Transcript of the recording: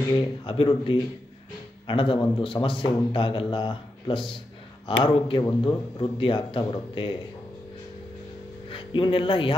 ಅಭಿವೃದ್ಧಿ, ಹಣದ ಒಂದು ಸಮಸ್ಯೆ ಉಂಟಾಗಲ್ಲ, ಪ್ಲಸ್ ಆರೋಗ್ಯ ಒಂದು ವೃದ್ಧಿ ಆಗ್ತಾ ಬರುತ್ತೆ. ಇವನ್ನೆಲ್ಲ.